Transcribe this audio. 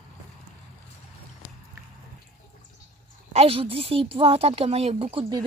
Hey, je vous dis, c'est épouvantable comment il y a beaucoup de bébés.